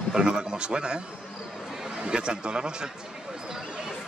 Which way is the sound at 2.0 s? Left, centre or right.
Centre.